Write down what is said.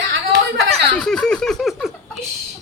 আগে ওইভাবে না। ইস।